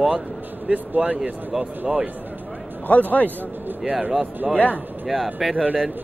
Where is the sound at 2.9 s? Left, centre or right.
Left.